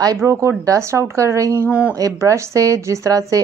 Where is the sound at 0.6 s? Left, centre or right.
Right.